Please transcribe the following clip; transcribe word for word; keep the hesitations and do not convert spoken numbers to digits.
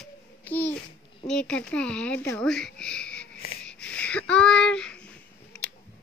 कि ये करता है तो। और।